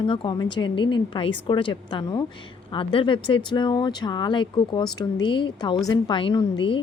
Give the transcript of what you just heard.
Comment చేయండి, నేను price కూడా చెప్తాను. అదర్ వెబ్సైట్స్లో చాలా ఎక్కువ కాస్ట్ ఉంది, 1000 పైన ఉంది.